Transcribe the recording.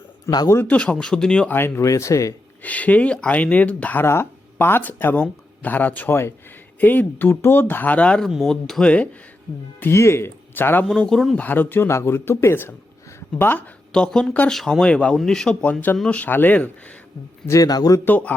নাগরিকত্ব সংশোধনীয় আইন রয়েছে, সেই আইনের ধারা 5 এবং ধারা 6, এই দুটো ধারার মধ্যে দিয়ে যারা মনে করুন ভারতীয় নাগরিকত্ব পেয়েছেন বা তখনকার সময়ে বা 1955 সালের যে নাগরিকত্ব।